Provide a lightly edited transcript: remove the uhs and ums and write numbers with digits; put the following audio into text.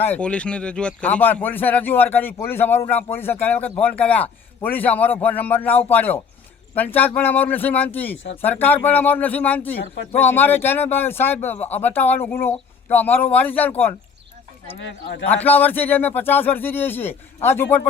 સાહેબ. પોલીસની રજૂઆત કરી? હા ભાઈ, પોલીસે રજૂઆત કરી. પોલીસ અમારું નામ, પોલીસે ત્રણ વખત ફોન કર્યા, પોલીસે અમારો ફોન નંબર ના ઉપાડ્યો. પંચાયત પણ અમારું નથી માનતી, સરકાર પણ અમારું નથી માનતી, તો અમારે કેને સાહેબ બતાવવાનો ગુનો? તો અમારો વારિસદાર કોણ? આટલા વર્ષથી રહીએ, અમે 50 વર્ષથી રહીએ છીએ આ ઝૂંપડપટ્ટી.